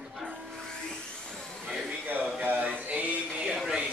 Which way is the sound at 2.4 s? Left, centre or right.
Right.